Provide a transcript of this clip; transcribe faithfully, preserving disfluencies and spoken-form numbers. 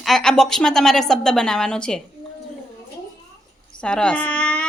આ આ બોક્સમાં તમારે શબ્દ બનાવવાનો છે. સરસ.